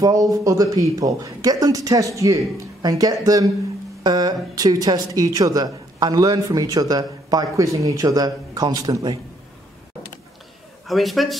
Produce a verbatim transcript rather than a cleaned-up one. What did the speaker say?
Involve other people. Get them to test you and get them uh, to test each other and learn from each other by quizzing each other constantly. Having spent